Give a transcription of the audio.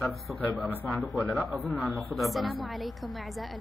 عارف الصوت هيبقى مسموع عندكم ولا لا، أظن المفروض هيبقى السلام مسموع. عليكم أعزائي.